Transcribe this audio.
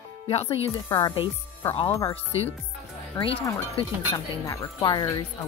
We also use it for our base for all of our soups, or anytime we're cooking something that requires a